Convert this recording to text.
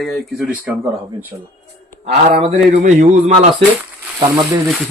কিছু ডিসকাউন্ট করা হবে ইনশাল্লাহ। আর আমাদের এই রুমে হিউজ মাল আছে, তার মধ্যে যে কিছু।